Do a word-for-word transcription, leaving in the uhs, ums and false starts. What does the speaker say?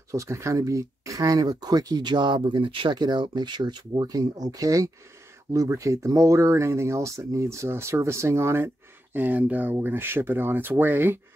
So it's gonna kind of be kind of a quickie job. We're gonna check it out, make sure it's working okay, lubricate the motor and anything else that needs uh, servicing on it, and uh, we're gonna ship it on its way.